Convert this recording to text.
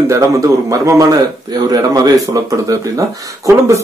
இந்த இடம் வந்து ஒரு மர்மமான ஒரு இடமாவே சொல்லப்படுது அப்படின்னா, கொலம்பஸ்.